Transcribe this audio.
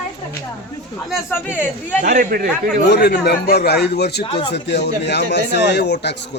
ಊರಿನ ಮೆಂಬರ್ 5 ವರ್ಷಕ್ಕೊಂದ್ಸತಿ ಅವ್ರನ್ನ ಯಾಮಾಸೇ ಓಟ್ ಹಾಕ್ಸ್ಕೊ.